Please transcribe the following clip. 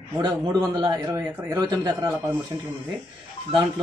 329 ఎకరాల 13 సెంట్లు ఉంది. దాంట్లో.